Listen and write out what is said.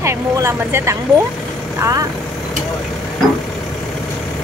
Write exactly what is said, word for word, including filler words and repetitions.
Hàng mua là mình sẽ tặng bún. Đó.